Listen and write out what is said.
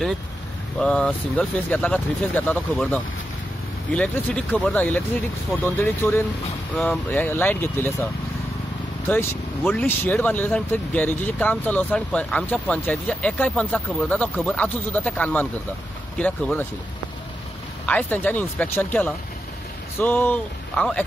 तेणी single phase घेतला काय थ्री फेस घेतला तो खबर ना, इलेक्ट्रिसिटीक खबर ना. इलेक्ट्रिसिटीक फोटोन तेणी चोरयेन लायट घेतलेली आसा. थंय व्हडली शेड बांदलेली आसा आनी थंय गॅरेजीचें काम चालू आसा आनी आमच्या पंचायतीच्या एकाय पंचाक खबर ना. तो खबर आसून सुद्दां ते कानमान करता, कित्याक खबर नाशिल्लें. आयज तेंच्यांनी इन्स्पेक्शन केलां. सो हांव.